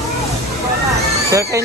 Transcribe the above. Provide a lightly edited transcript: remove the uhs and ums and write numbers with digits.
Sir, can